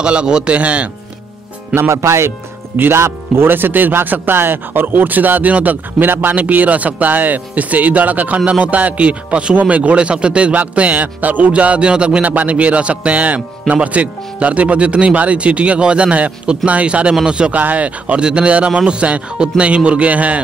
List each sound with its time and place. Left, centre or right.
0.0 s a man's voice: centre
1.8 s a man's voice: right